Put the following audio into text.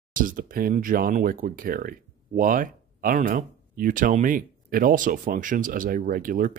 This is the pin John Wick would carry. Why? I don't know. You tell me. It also functions as a regular